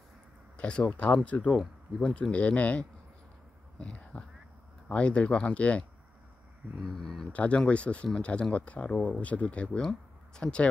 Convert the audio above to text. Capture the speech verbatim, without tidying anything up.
계속 다음 주도 이번 주 내내 아이들과 함께 음, 자전거 있었으면 자전거 타러 오셔도 되고요. 산책.